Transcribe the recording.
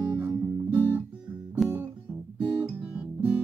(no speech)